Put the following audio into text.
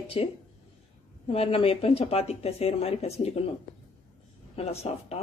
இந்த மாதிரி நம்ம எப்பவும் சப்பாத்திக்கு பிசைகிற மாதிரி பிசைஞ்சுக்கணும், நல்லா சாஃப்டாக.